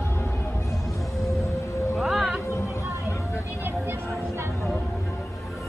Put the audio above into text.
Wow.